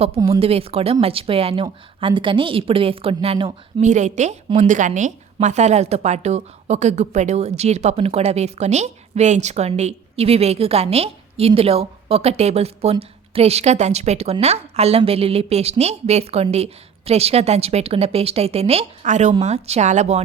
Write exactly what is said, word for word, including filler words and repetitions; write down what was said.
పప్పు ముందు వేసుకోవడం మర్చిపోయాను, అందుకని ఇప్పుడు వేసుకుంటున్నాను. మీరైతే ముందుగానే మసాలాలతో పాటు ఒక గుప్పెడు జీడిపప్పును కూడా వేసుకొని వేయించుకోండి. ఇవి వేగగానే ఇందులో ఒక టేబుల్ స్పూన్ ఫ్రెష్గా దంచిపెట్టుకున్న అల్లం వెల్లుల్లి పేస్ట్ని వేసుకోండి. ఫ్రెష్గా దంచిపెట్టుకున్న పేస్ట్ అయితేనే అరోమా చాలా బాగుంటుంది.